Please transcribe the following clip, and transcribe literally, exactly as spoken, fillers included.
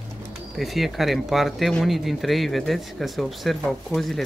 Pe fiecare în parte, unii dintre ei, vedeți că se observă cozile.